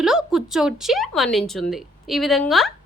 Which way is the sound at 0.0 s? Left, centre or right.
Centre.